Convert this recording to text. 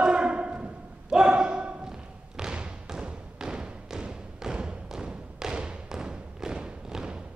March!